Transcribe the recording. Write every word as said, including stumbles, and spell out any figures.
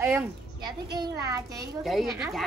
Yên. Dạ Tuyết Yên là chị của Tuyết Nhã. Chị Tuyết Nhã.